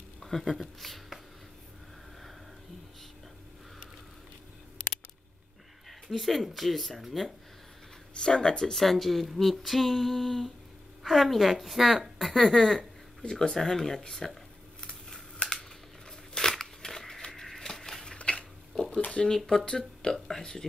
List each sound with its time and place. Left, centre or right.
0.2 s speech: centre
5.9 s speech: centre
8.1 s speech: centre
8.7 s speech: centre
14.8 s scissors: centre
16.3 s a sound: centre
18.0 s dishes: left
19.1 s speech: centre